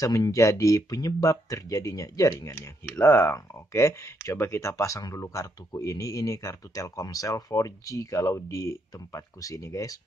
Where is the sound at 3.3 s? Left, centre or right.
Left.